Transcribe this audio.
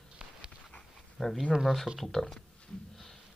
А він у нас отут.